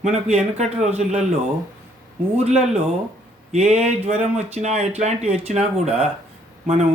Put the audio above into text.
మనకు వెనకటి రోజులలో ఊర్లలో ఏ జ్వరం వచ్చినా ఎట్లాంటివి వచ్చినా కూడా మనం.